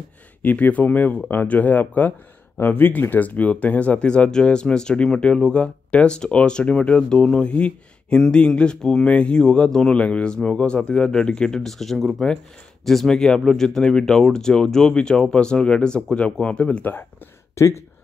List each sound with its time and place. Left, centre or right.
0.4 s speech: left
17.6 s speech: left